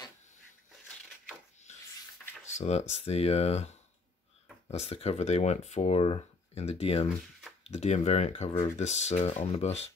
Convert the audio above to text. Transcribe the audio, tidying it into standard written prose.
So that's the cover they went for in the DM variant cover of this omnibus.